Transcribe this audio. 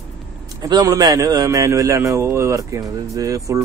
ഇപ്പൊ നമ്മൾ മാനുവലാണ് വർക്ക് ചെയ്യുന്നത്. ഇത് ഫുൾ.